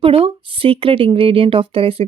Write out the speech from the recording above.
ఇప్పుడు secret ingredient of the recipe.